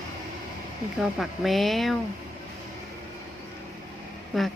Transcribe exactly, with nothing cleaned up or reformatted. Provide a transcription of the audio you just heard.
นี่ก็ผักแมว ผัก